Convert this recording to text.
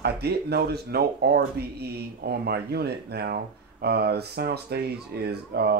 I did notice no RBE on my unit now. The soundstage is